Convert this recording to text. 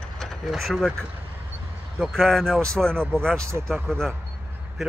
Još uvek do kraja neosvojeno bogatstvo, tako da.